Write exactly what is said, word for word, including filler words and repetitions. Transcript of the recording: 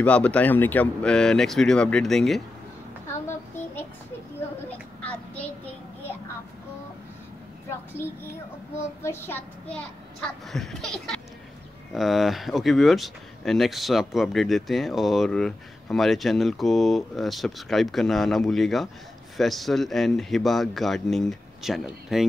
आप बताएं, हमने क्या नेक्स्ट वीडियो में अपडेट देंगे? हम अपनी नेक्स्ट वीडियो में अपडेट देंगे आपको ब्रोकली की, वो ऊपर छत पे, छत। Okay viewers, next आपको अपडेट देते हैं और हमारे चैनल को सब्सक्राइब करना ना भूलिएगा, Faisal and Hiba gardening channel. Thank.